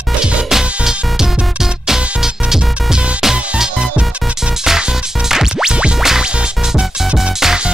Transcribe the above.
(no speech)